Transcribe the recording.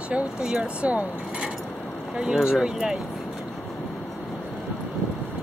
Show to your son how you enjoy life.